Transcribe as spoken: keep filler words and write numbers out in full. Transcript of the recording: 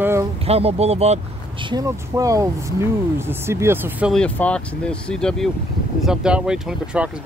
Uh, Catamount Boulevard, Channel twelve News, the C B S affiliate Fox, and there's C W is up that way. Tony Petrarca's.